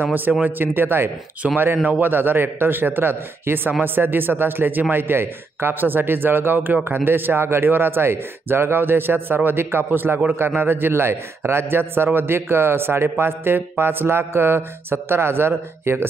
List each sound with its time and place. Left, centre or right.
0.1 s a man's voice: right
1.4 s speech: centre
1.8 s a man's voice: right